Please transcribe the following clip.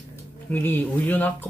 미리 올려놔.